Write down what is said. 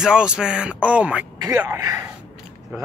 Exhaust, man! Oh my God!